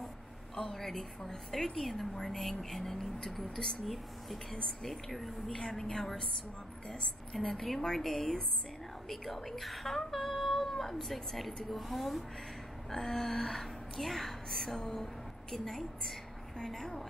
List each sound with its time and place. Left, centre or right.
0.7 s speech: centre
2.2 s speech: centre
5.5 s a woman's voice: left
7.3 s a woman's voice: centre
12.9 s speech: centre